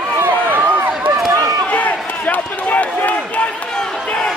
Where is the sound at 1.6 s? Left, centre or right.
Left.